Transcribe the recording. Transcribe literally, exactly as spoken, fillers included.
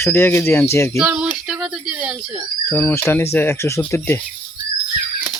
একশো টাকা কেজি আনছি আর কি। তরমুজটা কত দিয়ে আনছো? তরমুজটা নিচে একশো সত্তর টাকা।